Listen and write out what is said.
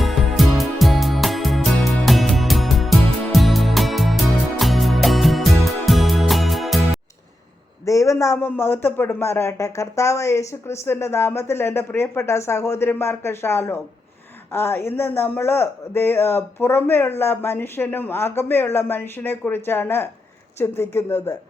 ദൈവനാമം മഹത്വപ്പെടുമാറാട്ടെ. കർത്താവ് യേശു ക്രിസ്തുവിന്റെ നാമത്തിൽ എന്റെ പ്രിയപ്പെട്ട സഹോദരിമാർക്ക് ഷാലോം. ഇന്ന് നമ്മൾ പുറമേയുള്ള മനുഷ്യനും അകമേയുള്ള മനുഷ്യനെ കുറിച്ചാണ് ചിന്തിക്കുന്നത്.